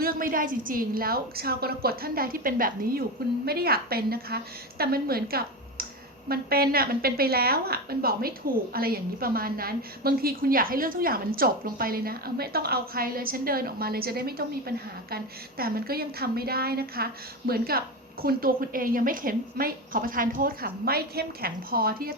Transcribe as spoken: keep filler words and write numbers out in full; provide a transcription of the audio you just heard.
เลือกไม่ได้จริง ๆ แล้วชาวกรกฎท่านใดที่เป็นแบบนี้อยู่คุณไม่ได้อยากเป็นนะคะ แต่มันเหมือนกับ มันเป็นอะมันเป็นไปแล้วอะมันบอกไม่ถูกอะไรอย่างนี้ประมาณนั้น บางทีคุณอยากให้เรื่องทุกอย่างมันจบลงไปเลยนะเอาไม่ต้องเอาใครเลยฉันเดินออกมาเลยจะได้ไม่ต้องมีปัญหากัน แต่มันก็ยังทำไม่ได้นะคะ เหมือนกับคุณตัวคุณเองยังไม่เข้มไม่ขอประทานโทษค่ะ ไม่เข้มแข็งพอที่จะ